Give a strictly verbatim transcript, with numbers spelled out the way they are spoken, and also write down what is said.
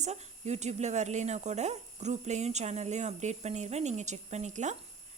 யூடியூப்பில் வரலைன்னா கூட குரூப்லேயும் சேனல்லையும் அப்டேட் பண்ணிடுவேன், நீங்கள் செக் பண்ணிக்கலாம்.